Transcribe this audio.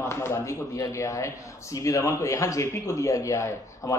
महात्मा गांधी को दिया गया है, CV Raman को, यहाँ जेपी को दिया गया है। हमारे।